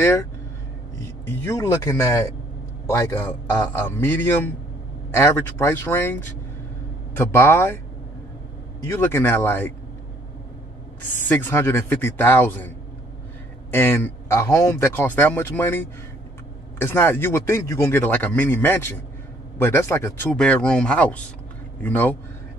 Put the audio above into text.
There, you looking at like a medium average price range to buy. You looking at like $650,000, and a home that costs that much money, it's not, you would think you're gonna get like a mini mansion, but that's like a 2-bedroom house, you know.